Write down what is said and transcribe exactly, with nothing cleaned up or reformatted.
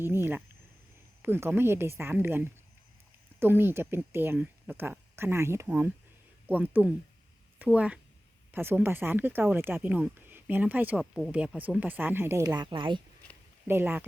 นี่ล่ะ เพิ่งเขามาเฮ็ดได้สามเดือน ตรงนี้จะเป็นแตงแล้วก็คะน้าเห็ดหอม กวางตุ้ง ถั่ว ผสมผสานคือเก่าละจ้าพี่น้องแม่ลำไพชอบปลูกแบบผสมผสานให้ได้หลากหลาย ได้หลาก